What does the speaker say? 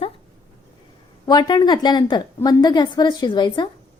वाटण घातल्यानंतर मंद गॅसवरच शिजवायचं.